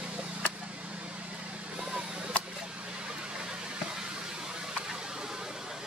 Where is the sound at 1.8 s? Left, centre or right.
Right.